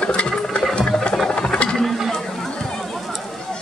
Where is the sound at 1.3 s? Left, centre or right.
Left.